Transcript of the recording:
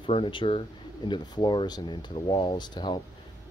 Furniture, into the floors, and into the walls to help.